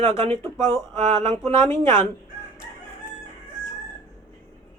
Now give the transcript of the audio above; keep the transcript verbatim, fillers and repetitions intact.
Ganito pa uh, lang po namin yan.